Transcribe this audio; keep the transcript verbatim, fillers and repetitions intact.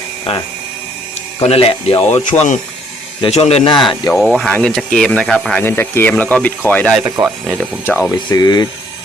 อ่ะ ก็นั่นแหละ เดี๋ยวช่วง เดี๋ยวช่วงเดือนหน้า เดี๋ยวหาเงินจากเกมนะครับ หาเงินจากเกมแล้วก็บิตคอยน์ได้ซะก่อนเดี๋ยวผมจะเอาไปซื้อ